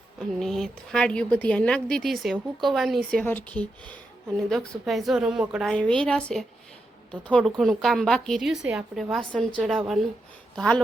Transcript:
અને હાડીઓ બધી આ નાખી દીધી છે, હુકવવાની છે હરખી. અને દક્ષુભાઈ જો રમકડા અહીંયા વેરા છે, તો થોડું ઘણું કામ બાકી રહ્યું છે આપણે વાસણ ચડાવવાનું. તો હાલો.